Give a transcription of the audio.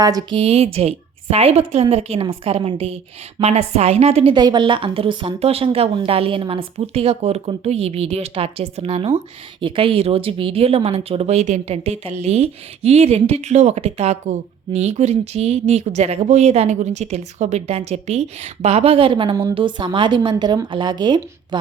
రాజుకి జై. సాయి భక్తులందరికీ నమస్కారం అండి. మన సాయినాథుని దయ వల్ల అందరూ సంతోషంగా ఉండాలి అని మనస్ఫూర్తిగా కోరుకుంటూ ఈ వీడియో స్టార్ట్ చేస్తున్నాను. ఇక ఈరోజు వీడియోలో మనం చూడబోయేది ఏంటంటే, తల్లి ఈ రెండిట్లో ఒకటి తాకు, నీ గురించి నీకు జరగబోయే దాని గురించి తెలుసుకో బిడ్డ అని చెప్పి బాబాగారు మన ముందు సమాధి మందిరం అలాగే